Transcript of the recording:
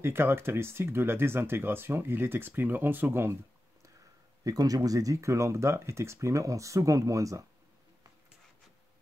Est caractéristique de la désintégration, il est exprimé en secondes. Et comme je vous ai dit que lambda est exprimé en seconde moins 1.